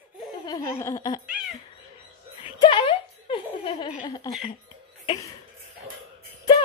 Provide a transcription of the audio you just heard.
จ๊ะเอ๋